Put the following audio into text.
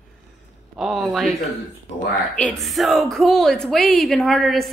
All like, because it's black. It's so cool. It's way even harder to see.